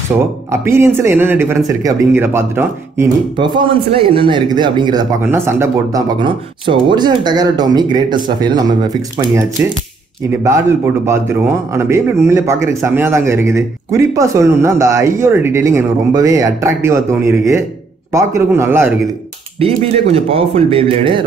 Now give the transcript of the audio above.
So அப்பீரியன்ஸில் என்னென்ன difference இருக்குது அப்படிங்கிற பார்த்துட்டோம். இனி பெர்ஃபார்மன்ஸில் என்னென்ன இருக்குது அப்படிங்கிறத பார்க்கணும்னா சண்டை போட்டு தான் பார்க்கணும். ஸோ ஒரிஜினல் டகாரா டோமி கிரேட்டஸ்ட் ரஃபேல நம்ம ஃபிக்ஸ் பண்ணியாச்சு. இனி பேட்டில் போட்டு பார்த்துருவோம். ஆனால் பேப்ளேட் உண்மையிலே பார்க்குறதுக்கு செம்மையாக தாங்க இருக்குது. குறிப்பாக சொல்லணும்னா அந்த ஐயோட டீட்டெயிலிங் எனக்கு ரொம்பவே அட்ராக்டிவாக தோணியிருக்கு. பார்க்குறதுக்கும் நல்லா இருக்குது. டிபிலே கொஞ்சம் பவர்ஃபுல் பேப்ளேடு.